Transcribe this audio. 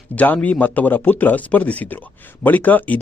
ಜಾನ್ವಿ ಮತ್ತವರ ಪುತ್ರ ಸ್ಪರ್ಧಿಸಿದ್ರು. ಬಳಿಕ.